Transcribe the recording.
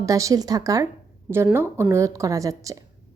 শ্রদ্ধাশীল থাকার জন্য অনুরোধ করা যাচ্ছে।